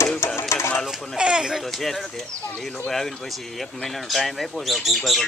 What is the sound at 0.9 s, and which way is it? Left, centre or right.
Speech, centre.